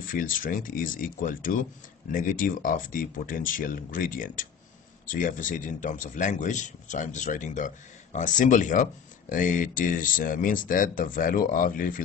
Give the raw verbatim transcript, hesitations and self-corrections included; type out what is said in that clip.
Field strength is equal to negative of the potential gradient. So you have to say it in terms of language. So I'm just writing the uh, symbol here. It is uh, means that the value of electric field